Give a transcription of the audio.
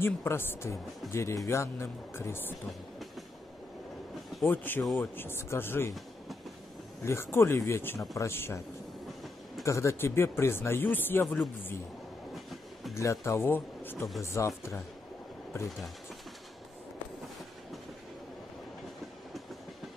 Одним простым деревянным крестом. Отче, отче, скажи, легко ли вечно прощать, когда тебе признаюсь я в любви, для того, чтобы завтра предать?